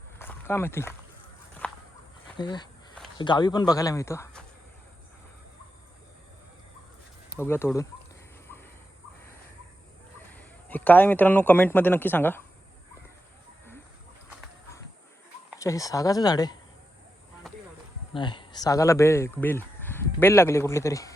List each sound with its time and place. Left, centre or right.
0.2 s a sound: centre
1.6 s walk: centre
2.4 s a sound: centre
3.2 s speech: centre
7.3 s speech: centre
10.3 s a man's voice: centre
15.5 s speech: centre
18.1 s speech: centre